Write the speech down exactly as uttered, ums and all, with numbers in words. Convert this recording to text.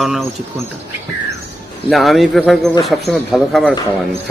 খাওয়ানো উচিত কোনটা? না, আমি প্রেফার করবো সবসময় ভালো খাবার খাওয়ান।